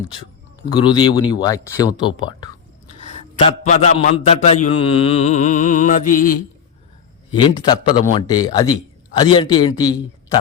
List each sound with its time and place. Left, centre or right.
0.7 s a man's voice: centre
3.1 s a man's voice: centre